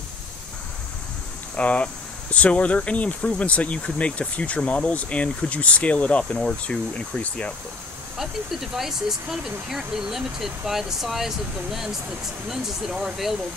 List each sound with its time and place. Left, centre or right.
1.6 s speech: left
8.2 s speech: centre